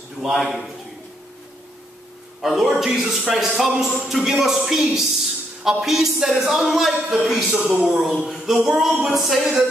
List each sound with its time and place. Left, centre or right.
0.2 s a man's voice: centre
2.4 s a man's voice: centre
7.5 s a man's voice: centre
8.0 s a sound: centre
8.6 s a man's voice: centre